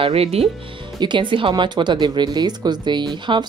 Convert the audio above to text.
Ready. You can see how much water they've released because they have